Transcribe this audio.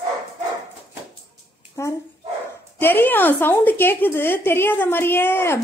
பாரு, தெரியும், சவுண்டு கேக்குது, தெரியாத மாதிரியே.